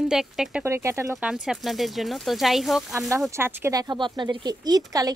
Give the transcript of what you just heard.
কিন্তু একটা একটা করে ক্যাটালগ আনছে আপনাদের জন্য। তো যাই হোক, আমরা হচ্ছে আজকে দেখাবো আপনাদেরকে ঈদ কালেকশন।